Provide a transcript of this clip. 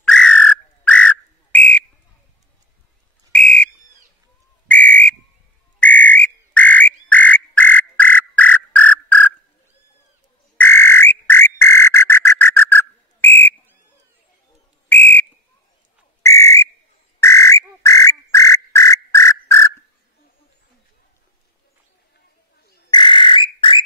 (no speech)